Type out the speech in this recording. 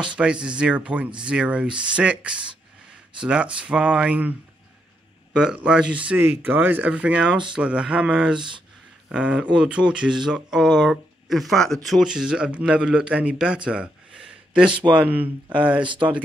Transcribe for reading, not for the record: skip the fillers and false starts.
Phosphates is 0.06, so that's fine. But as you see, guys, everything else, like the hammers, all the torches are, in fact, the torches have never looked any better. This one is starting to